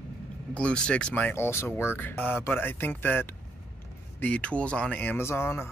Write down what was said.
Glue sticks might also work, but I think that the tools on Amazon